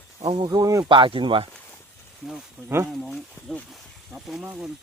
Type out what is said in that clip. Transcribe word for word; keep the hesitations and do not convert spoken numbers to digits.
เอามันคือว่ามีปลากินวะ เดี๋ยวข่อยจะให้มองเดี๋ยวกลับมาก่อน